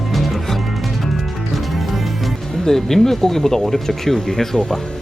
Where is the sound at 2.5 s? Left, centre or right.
Centre.